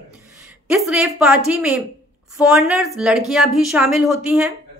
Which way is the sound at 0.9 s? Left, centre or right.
Centre.